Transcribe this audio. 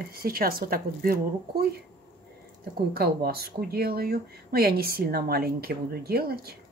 Сейчас вот так вот беру рукой, такую колбаску делаю. Но я не сильно маленькие буду делать.